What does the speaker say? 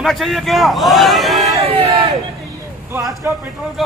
होना चाहिए क्या? तो आज का पेट्रोल का।